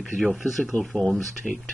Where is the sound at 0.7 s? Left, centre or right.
Centre.